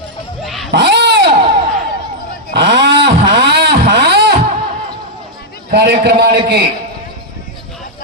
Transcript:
ఆహాహా! కార్యక్రమానికి.